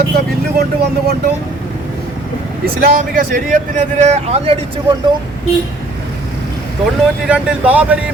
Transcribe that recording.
Bill കൊണ്ടുവന്നുകൊണ്ടും ഇസ്ലാമിക ശരീഅത്തിനെതിരെ ആഞ്ഞടിച്ചുകൊണ്ടും 92-ൽ ബാബരി.